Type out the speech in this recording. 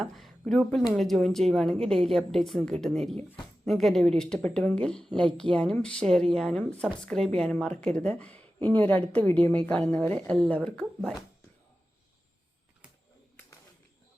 ഗ്രൂപ്പിൽ നിങ്ങൾ ജോയിൻ ചെയ്യുവാണെങ്കിൽ ഡെയിലി അപ്ഡേറ്റ്സ് നിങ്ങൾക്ക് കിട്ടുന്നതായിരിക്കും. നിങ്ങൾക്ക് എന്റെ വീഡിയോ ഇഷ്ടപ്പെട്ടുവെങ്കിൽ ലൈക്ക് ചെയ്യാനും ഷെയർ ചെയ്യാനും സബ്സ്ക്രൈബ് ചെയ്യാനും മറക്കരുത്. ഇനി ഒരു അടുത്ത വീഡിയോയുമായി കാണുന്നവരെ എല്ലാവർക്കും ബൈ.